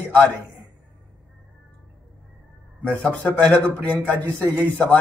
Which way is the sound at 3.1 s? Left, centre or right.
Centre.